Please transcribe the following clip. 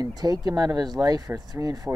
Take him out of his life for 3 and 4